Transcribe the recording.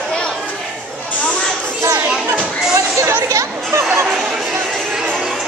Want to do it again?